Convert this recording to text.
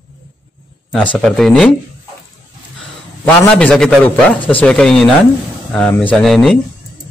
Nah, seperti ini. Warna bisa kita rubah sesuai keinginan. Nah, misalnya ini.